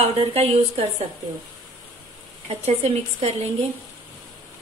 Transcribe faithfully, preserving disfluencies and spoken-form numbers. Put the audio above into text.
Powder का use कर सकते हो। अच्छे से मिक्स कर लेंगे।